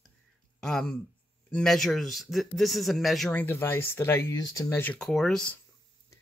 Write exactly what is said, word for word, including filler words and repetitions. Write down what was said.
um, measures. Th- this is a measuring device that I use to measure cores.